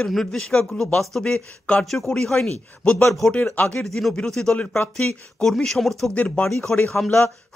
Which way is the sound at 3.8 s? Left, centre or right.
Centre.